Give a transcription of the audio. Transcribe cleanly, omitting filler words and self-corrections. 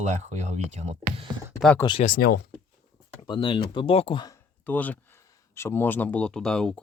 Легко його витягнути. Також я зняв панельну пибоку теж, щоб можна було туди.